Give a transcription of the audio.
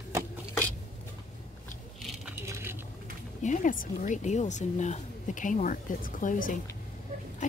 Yeah, I got some great deals in the Kmart that's closing. I